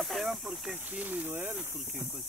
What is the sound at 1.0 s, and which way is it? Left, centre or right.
Speech, right.